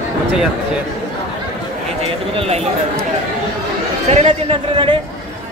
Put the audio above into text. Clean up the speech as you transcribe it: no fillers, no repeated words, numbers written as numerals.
చెయ్యొద్దు. సార్ ఇలా తిండి అందరూ రెడీ.